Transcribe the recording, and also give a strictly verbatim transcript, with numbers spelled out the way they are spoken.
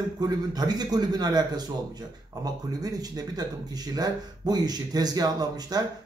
Kulübün, tabii ki kulübün alakası olmayacak. Ama kulübün içinde bir takım kişiler bu işi tezgahlamışlar.